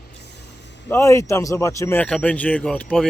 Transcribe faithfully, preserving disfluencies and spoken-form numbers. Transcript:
No i tam zobaczymy, jaka będzie jego odpowiedź.